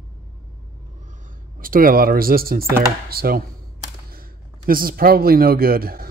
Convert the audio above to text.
Still got a lot of resistance there, so this is probably no good.